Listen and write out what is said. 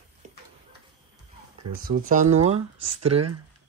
Căsuța noastră.